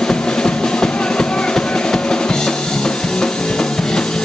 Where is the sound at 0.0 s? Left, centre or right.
Left.